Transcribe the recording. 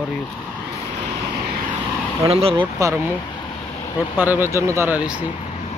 Are you? এখন আমরা road পার হবো, রোড পার হওয়ার জন্য দাঁড়ায় রয়েছি।